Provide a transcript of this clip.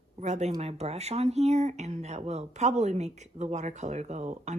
Rubbing my brush on here, and that will probably make the watercolor go